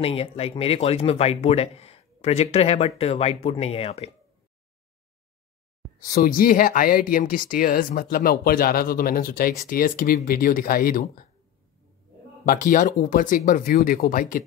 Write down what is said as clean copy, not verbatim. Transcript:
नहीं है। लाइक मेरे कॉलेज में वाइट बोर्ड है, प्रोजेक्टर है, but white board नहीं है यहाँ पे। सो ये है IITM की स्टेयर्स। मतलब मैं ऊपर जा रहा था तो मैंने सोचा एक स्टेयर्स की भी वीडियो दिखाई ही दूँ। बाकी यार ऊपर से एक बार व्यू देखो भाई, कितना।